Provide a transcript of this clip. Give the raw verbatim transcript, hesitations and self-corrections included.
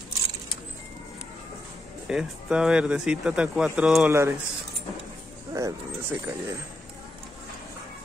Esta verdecita está a cuatro dólares. A ver, se cayeron.